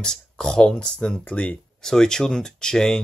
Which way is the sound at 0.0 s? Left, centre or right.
Centre.